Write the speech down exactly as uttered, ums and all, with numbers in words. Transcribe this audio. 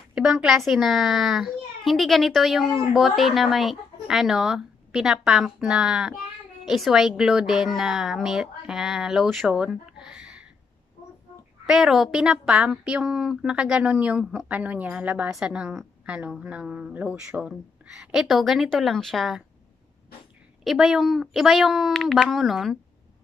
Ibang klase na hindi ganito yung bote na may ano, pinapump na S Y Glow din na may, uh, lotion. Pero pinapump yung nakaganon yung ano niya, labasan ng ano, ng lotion. Ito, ganito lang siya. Iba yung iba yung bango nun.